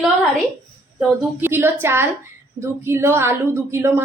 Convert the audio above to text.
হাঁড়ি, তো 2 কিলো চাল, 2 কিলো আলু, 2 কিলো।